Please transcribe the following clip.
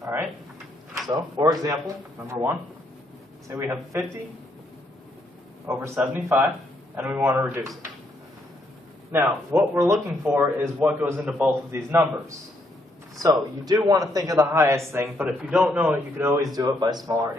Alright, so for example, number one, say we have 50 over 75, and we want to reduce it. Now, what we're looking for is what goes into both of these numbers. So you do want to think of the highest thing, but if you don't know it, you could always do it by smaller